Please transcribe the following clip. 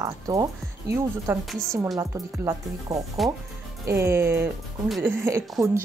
Io uso tantissimo il latte di cocco e come vedete è congelato.